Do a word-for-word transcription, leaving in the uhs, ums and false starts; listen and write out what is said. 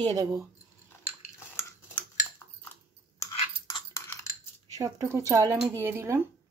দিয়ে দেবো। সবটুকু চাল আমি দিয়ে দিলাম।